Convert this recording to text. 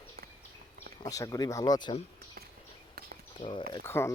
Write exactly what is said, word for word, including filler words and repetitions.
আশা করি ভালো আছেন। তো এখন।